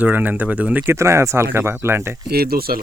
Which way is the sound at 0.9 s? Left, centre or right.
Right.